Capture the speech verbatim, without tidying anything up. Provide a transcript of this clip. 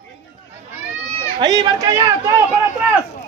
Ahí, marca ya, todo para atrás.